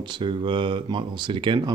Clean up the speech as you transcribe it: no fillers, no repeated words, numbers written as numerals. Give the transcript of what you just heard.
To Mike Halstead again.